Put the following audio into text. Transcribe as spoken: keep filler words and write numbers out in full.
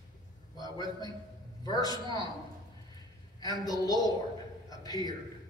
Everybody with me? Verse one, and the Lord appeared.